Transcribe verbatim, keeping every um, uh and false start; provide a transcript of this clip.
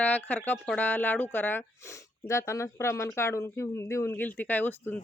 खरका फोडा, लाडू करा. जातानाच प्रमाण काढून घेऊन देऊन गेलती काय वस्तू.